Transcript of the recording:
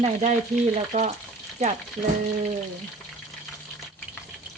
ไหนได้ที่แล้วก็จัดเลย